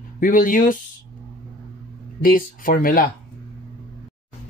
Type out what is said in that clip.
We will use this formula.